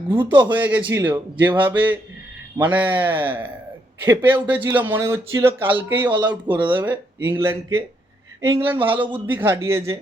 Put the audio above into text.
দ্রুত হয়ে গেছিল, যেভাবে মানে খেপে উঠেছিল, মনে হচ্ছিল কালকেই অল আউট করে দেবে ইংল্যান্ডকে। ইংল্যান্ড ভালো বুদ্ধি খাটিয়েছে।